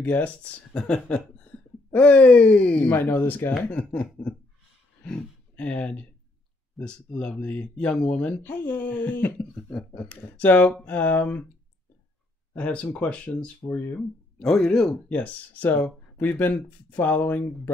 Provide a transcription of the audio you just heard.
Guests. Hey! You might know this guy. And this lovely young woman. Hey. So, I have some questions for you. Oh, you do? Yes. So, we've been following